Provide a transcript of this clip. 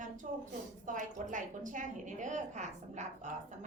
นำโชคชมซอยกดไลค์กดแชร์ให้เด้อค่ะสำหรับสมา